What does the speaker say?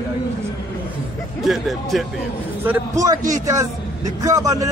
Get them, get them. So the pork eaters, the crab and the